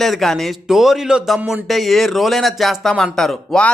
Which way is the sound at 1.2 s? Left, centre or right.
Centre.